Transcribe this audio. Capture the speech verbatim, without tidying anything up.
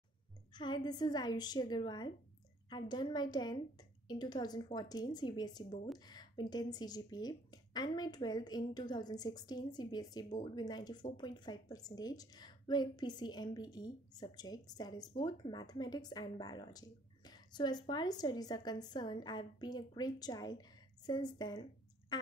Hi, this is Ayushi Agarwal. I've done my tenth in two thousand fourteen C B S E board with ten C G P A and my twelfth in two thousand sixteen C B S E board with ninety-four point five percent with P C M B E subjects, that is both mathematics and biology. So as far as studies are concerned, I've been a great child since then.